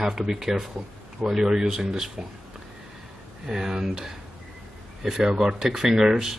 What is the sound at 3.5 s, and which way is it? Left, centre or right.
Speech, centre.